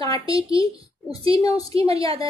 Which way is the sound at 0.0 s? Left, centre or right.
Centre.